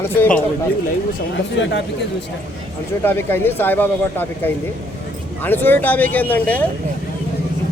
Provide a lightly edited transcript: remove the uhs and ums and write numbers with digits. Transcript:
Anasuya topic అయింది, సాయిబాబా కూడా topic అయింది. అనసూయ టాపిక్ ఏంటంటే,